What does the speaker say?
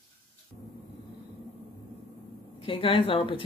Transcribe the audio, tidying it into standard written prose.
Okay guys, our potato.